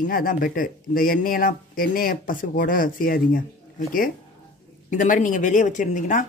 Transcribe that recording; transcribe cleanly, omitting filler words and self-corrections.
அதான் பெட்டர். இந்த எண்ணெயை பசு போட செய்யாதீங்க. ஓகே, இந்த மாதிரி நீங்கள் வெளியே வச்சுருந்தீங்கன்னா.